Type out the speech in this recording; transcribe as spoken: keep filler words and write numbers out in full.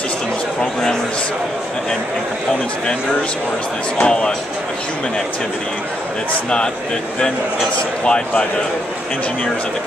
Systems programmers and, and components vendors, or is this all a, a human activity that's not, that then gets applied by the engineers at the